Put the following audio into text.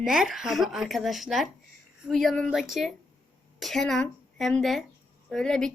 Merhaba arkadaşlar. Bu yanımdaki Kenan, hem de öyle bir